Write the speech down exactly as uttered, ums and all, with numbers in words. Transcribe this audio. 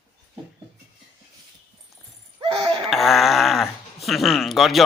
Ah, Gordion.